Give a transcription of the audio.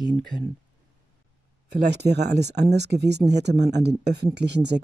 Gehen können. Vielleicht wäre alles anders gewesen, hätte man an den öffentlichen